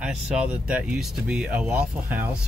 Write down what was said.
I saw that that used to be a Waffle House.